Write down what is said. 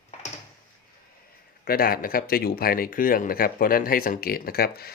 กระดาษนะครับจะอยู่ภายในเครื่องนะครับ เพราะนั้นให้สังเกตนะครับ